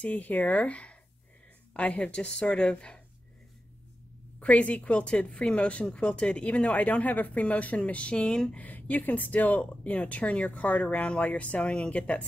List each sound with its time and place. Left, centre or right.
0.0 s a woman's voice: left
4.4 s a woman's voice: left
8.5 s a woman's voice: left